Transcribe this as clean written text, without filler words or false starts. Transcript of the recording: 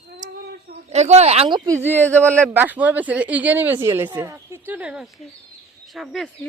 এ কয় আঙ্গ পিজিয়ে যে বলে বাসমর বেশি ইগেনি বেশি এলেছে। কিছু নেই মাসি, সব বেশি।